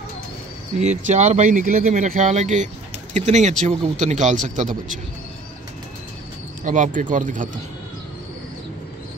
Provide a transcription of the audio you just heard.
ये चार भाई निकले थे, मेरा ख्याल है कि इतने ही अच्छे वो कबूतर निकाल सकता था बच्चा। अब आपको एक और दिखाता हूँ।